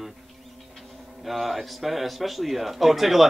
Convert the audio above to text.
Especially Oh, take a left.